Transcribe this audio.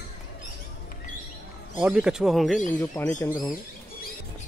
और भी कछुआ होंगे लेकिन जो पानी के अंदर होंगे।